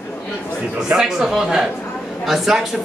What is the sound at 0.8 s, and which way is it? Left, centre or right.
Speech, centre.